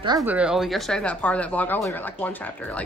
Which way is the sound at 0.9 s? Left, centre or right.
Centre.